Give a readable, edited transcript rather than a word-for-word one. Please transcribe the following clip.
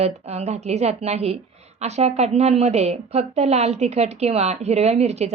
घातली जात नाही. अशा कढणांमध्ये फक्त लाल तिखट किंवा हिरव्या मिरचीचा.